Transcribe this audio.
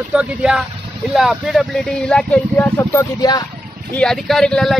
ಸತ್ತೋಗಿದ್ಯಾ, ಇಲ್ಲ PWD ಇಲಾಖೆ ಇದೆಯಾ ಸತ್ತೋಗಿದ್ಯಾ? ಈ ಅಧಿಕಾರಿಗಳೆಲ್ಲ.